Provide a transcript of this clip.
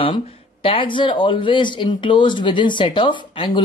Tags are always enclosed within set of angular.